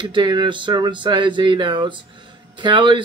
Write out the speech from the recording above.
Container, serving size 8 ounce. Calories.